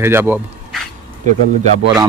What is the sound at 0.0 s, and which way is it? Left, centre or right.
Speech, centre.